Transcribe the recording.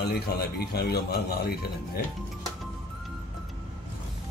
လေးခံလိုက်ပြီးခံပြီးတော့မှငါးလေးထည့်လိုက်မယ်။